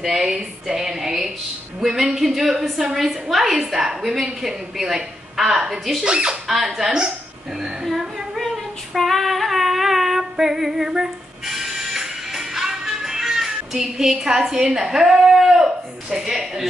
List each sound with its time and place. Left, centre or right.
0.0 s a sound: centre
1.8 s a woman's voice: centre
6.0 s speech: right
6.4 s a woman's voice: centre
8.4 s female singing: centre
10.9 s music: centre